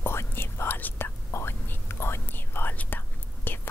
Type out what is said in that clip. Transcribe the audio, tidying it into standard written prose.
Ogni volta, ogni, ogni volta che